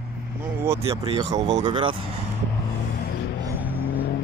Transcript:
Ну вот, я приехал в Волгоград.